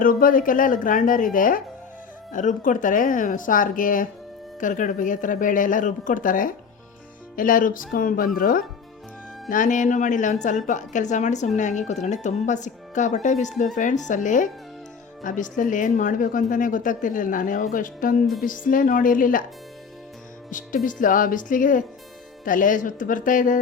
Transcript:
ರುಬ್ಬೋದಕ್ಕೆಲ್ಲ ಅಲ್ಲಿ ಗ್ರೈಂಡರ್ ಇದೆ, ರುಬ್ಕೊಡ್ತಾರೆ. ಸಾರಿಗೆ, ಕರ್ಗಡುಬಿಗೆ, ಆ ಥರ ಬೇಳೆ ಎಲ್ಲ ರುಬ್ಕೊಡ್ತಾರೆ. ಎಲ್ಲ ರುಬ್ಸ್ಕೊಂಡು ಬಂದರು. ನಾನೇನು ಮಾಡಿಲ್ಲ, ಒಂದು ಸ್ವಲ್ಪ ಕೆಲಸ ಮಾಡಿ ಸುಮ್ಮನೆ ಹಂಗೆ ಕೂತ್ಕೊಂಡೆ. ತುಂಬ ಸಿಕ್ಕಾಪಟ್ಟೆ ಬಿಸಿಲು ಫ್ರೆಂಡ್ಸ್ ಅಲ್ಲಿ. ಆ ಬಿಸಿಲಲ್ಲಿ ಏನು ಮಾಡಬೇಕು ಅಂತಲೇ ಗೊತ್ತಾಗ್ತಿರ್ಲಿಲ್ಲ. ನಾನು ಯಾವಾಗ ಅಷ್ಟೊಂದು ಬಿಸಿಲೇ ನೋಡಿರಲಿಲ್ಲ, ಇಷ್ಟು ಬಿಸಿಲು. ಆ ಬಿಸಿಲಿಗೆ ತಲೆ ಸುತ್ತು ಬರ್ತಾಯಿದೆ.